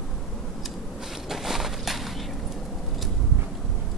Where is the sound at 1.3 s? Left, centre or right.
Centre.